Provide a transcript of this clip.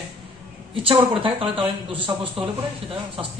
ইচ্ছা করে করে থাকে, তাহলে তারা দোষী সাব্যস্ত হলে পরে সেটা শাস্তি।